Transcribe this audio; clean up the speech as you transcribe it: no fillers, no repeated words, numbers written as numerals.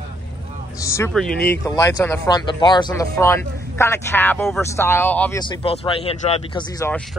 Super unique. The lights on the front, the bars on the front, kind of cab over style. Obviously both right-hand drive because these are straight.